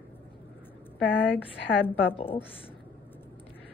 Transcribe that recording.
Bags had bubbles.